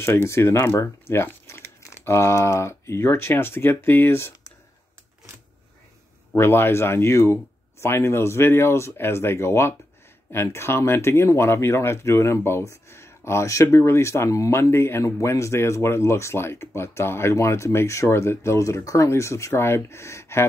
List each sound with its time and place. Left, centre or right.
0.0 s speech: left
6.3 s speech: left